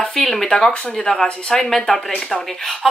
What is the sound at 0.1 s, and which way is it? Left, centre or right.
Speech, centre.